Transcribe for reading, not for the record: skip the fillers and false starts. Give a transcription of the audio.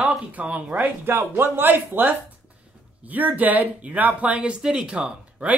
Donkey Kong, right? You got one life left. You're dead. You're not playing as Diddy Kong, right?